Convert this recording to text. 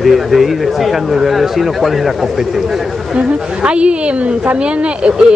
De ir explicándole al vecino cuál es la competencia. Hay también.